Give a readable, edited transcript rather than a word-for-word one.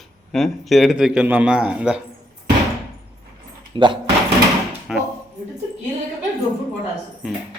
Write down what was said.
சரி, எடுத்து வைக்கணுமாம்மா? இந்தா இந்தா. எடுத்து கீழே வைக்கிறப்ப டொப்பு போட்டாச்சு. ம்.